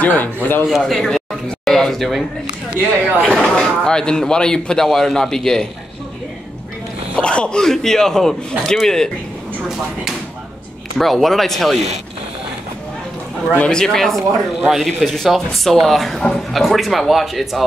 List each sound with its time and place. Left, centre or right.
0.0 s speech: left
0.7 s a man's voice: centre
3.2 s speech: centre
7.2 s speech: left
7.6 s speech: centre
11.0 s speech: centre
13.7 s speech: centre